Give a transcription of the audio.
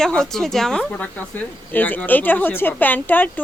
এটা হচ্ছে জামা, প্রোডাক্ট আছে। এই যে এটা হচ্ছে প্যান্টটা।